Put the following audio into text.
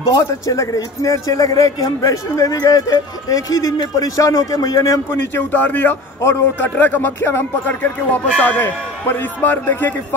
बहुत अच्छे लग रहे, इतने अच्छे लग रहे हैं कि हम वैष्णो देवी गए थे, एक ही दिन में परेशान होकर मैया ने हमको नीचे उतार दिया और वो कटरा कामाख्या में हम पकड़ करके वापस आ गए। पर इस बार देखिए कि।